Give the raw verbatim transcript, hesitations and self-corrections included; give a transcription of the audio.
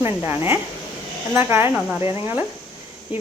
ആണേ. എന്നാ കാരണം എന്നറിയാം നിങ്ങൾ? ഈ.